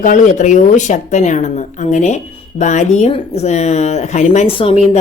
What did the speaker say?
എത്രയോ ശക്തനാണെന്ന്. അങ്ങനെ ബാലിയും ഹനുമാൻ സ്വാമിയും.